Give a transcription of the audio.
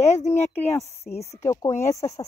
Desde minha criancice que eu conheço essa